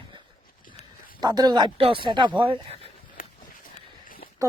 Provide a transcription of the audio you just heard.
তাদের লাইফটাও set up হয়। তো।